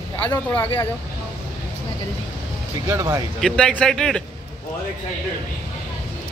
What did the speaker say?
आ जाओ थोड़ा आगे आ जाओ। टिकट भाई। कितना एक्साइटेड? बहुत एक्साइटेड।